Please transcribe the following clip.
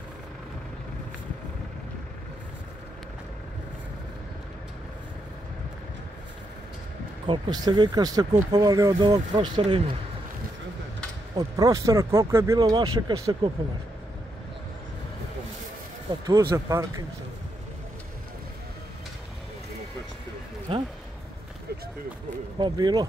Koliko ste vi kad ste kupovali od ovog prostora imali? Od prostora koliko je bilo vaše kad ste kupovali? Pa tu za parking. Bilo pre 40 godina. A? Pre 40 godina. Pa bilo.